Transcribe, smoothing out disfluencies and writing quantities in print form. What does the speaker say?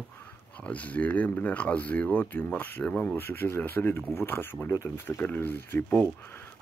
חזירים בני חזירות, יימח שמם, וחושב שזה יעשה לי תגובות חשמליות, אני מסתכל על איזה ציפור.